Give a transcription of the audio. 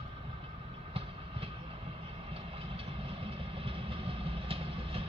(no speech)